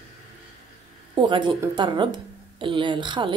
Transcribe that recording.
وغادي نطرب الخليط.